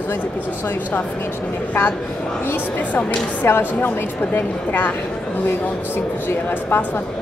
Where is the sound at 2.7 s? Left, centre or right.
Left.